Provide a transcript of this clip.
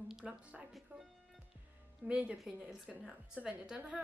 Blomsteragtig på. Mega pæn, jeg elsker den her. Så fandt jeg den her.